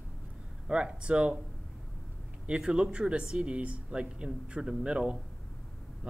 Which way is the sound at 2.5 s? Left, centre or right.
Centre.